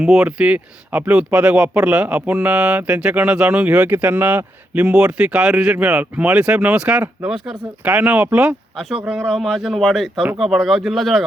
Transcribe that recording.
लिंबूवरती आपले उत्पादक वापरलं. आपण त्यांच्याकडनं जाणून घेऊया की त्यांना लिंबूवरती काय रिझल्ट मिळाला. माळी साहेब, नमस्कार. नमस्कार सर. काय नाव आपलं? अशोक रंगराव महाजन वाडे, तालुका भडगाव, जिल्हा जळगाव.